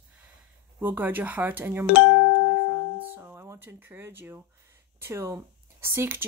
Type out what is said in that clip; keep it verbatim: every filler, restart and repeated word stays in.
Will guard your heart and your mind, my friends. So I want to encourage you to seek